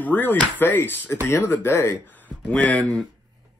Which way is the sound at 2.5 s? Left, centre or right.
Centre.